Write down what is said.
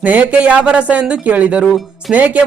ಸ್ನೇಹಕ್ಕೆ ಯಾವ ರಸ ಎಂದು ಕೇಳಿದರು. ಸ್ನೇಹಕ್ಕೆ.